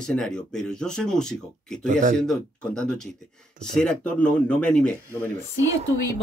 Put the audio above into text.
Escenario, pero yo soy músico, que estoy haciendo, contando chistes. Ser actor no me animé, no me animé. Sí estuvimos.